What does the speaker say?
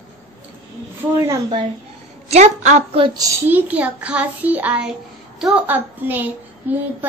4 number, जब आपको छींक या खांसी आए तो अपने मुंह पर।